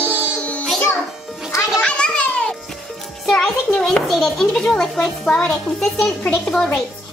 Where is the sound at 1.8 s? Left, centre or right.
Left.